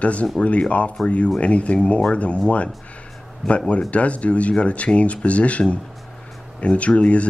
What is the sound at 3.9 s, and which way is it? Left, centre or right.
Speech, left.